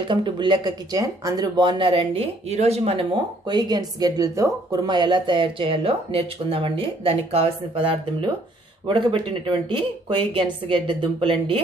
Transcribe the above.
Welcome to Bullekka kitchen. అందరూ బాగున్నారండి? ఈరోజు మనము కొయ్యి గెన్స్ గడ్డలతో కుర్మా ఎలా తయారు చేయాలో నేర్చుకుందామండి. దానికి కావాల్సిన పదార్థములు ఉడకబెట్టినటువంటి కొయ్యి గెన్స్ గడ్డ దుంపలండి.